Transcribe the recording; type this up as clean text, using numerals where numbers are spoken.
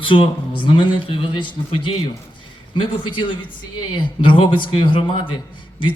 Цю знамениту і величну подію ми би хотіли від цієї Дрогобицької громади, від